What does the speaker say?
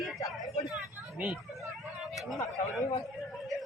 Nih.